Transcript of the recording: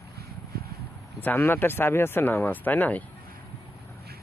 জান্নাতের চাবি হচ্ছে নামাজ, তাই নয়?